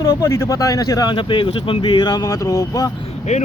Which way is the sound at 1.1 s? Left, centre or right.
Left.